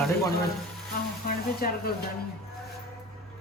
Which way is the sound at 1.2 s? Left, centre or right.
Left.